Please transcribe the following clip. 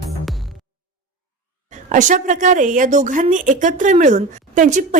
अशा प्रकारे या दोघांनी एकत्र मिळून त्यांची.